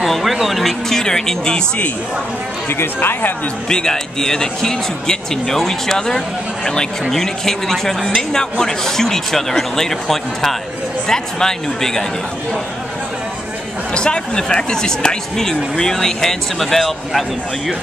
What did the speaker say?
Well, we're going to meet Peter in D.C. because I have this big idea that kids who get to know each other and like communicate with each other may not want to shoot each other at a later point in time. That's my new big idea. Aside from the fact it's this nice meeting, really handsome, available.